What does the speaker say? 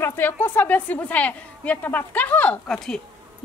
तऽ एको सब बेसी बुझाय। एकटा बात कहो। कथी?